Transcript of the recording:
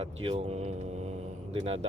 At yung dinadaan.